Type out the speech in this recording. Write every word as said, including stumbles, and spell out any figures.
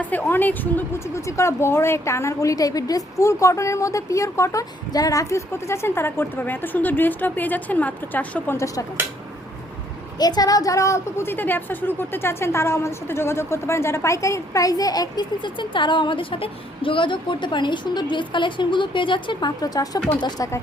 আছে অনেক সুন্দর কুচি কুচি করা বড় একটা আনারকলি টাইপের ড্রেস, ফুল কটনের মধ্যে, পিওর কটন। যারা রাফ ইউজ করতে চাচ্ছেন তারা করতে পারবেন। এত সুন্দর ড্রেসটাও পেয়ে যাচ্ছেন মাত্র চারশো পঞ্চাশ টাকা। এছাড়াও যারা অল্প পুঁজিতে ব্যবসা শুরু করতে চাচ্ছেন তারাও আমাদের সাথে যোগাযোগ করতে পারেন। যারা পাইকারি প্রাইসে এক পিস নিতে চাচ্ছেন তারাও আমাদের সাথে যোগাযোগ করতে পারেন। এই সুন্দর ড্রেস কালেকশনগুলো পেয়ে যাচ্ছেন মাত্র চারশো পঞ্চাশ টাকায়।